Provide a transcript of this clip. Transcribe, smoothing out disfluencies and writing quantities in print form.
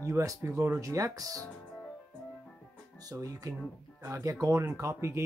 USBLoaderGX, so you can get going and copy